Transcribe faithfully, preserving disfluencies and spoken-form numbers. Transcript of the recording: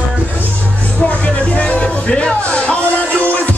Spark Entertainment, bitch. All I do is.